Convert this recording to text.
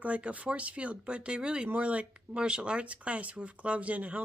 Like a force field, but they really more like martial arts class with gloves and a helmet.